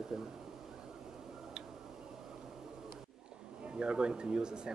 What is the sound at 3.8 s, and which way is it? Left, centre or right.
Speech, centre.